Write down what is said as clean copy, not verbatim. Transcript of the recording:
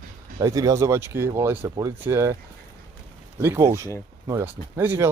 Tady ty vyhazovačky, volají se policie. Likvouš. No jasně. Nejdřív.